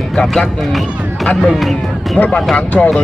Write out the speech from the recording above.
Cảm giác ăn mừng một bàn thắng cho tới.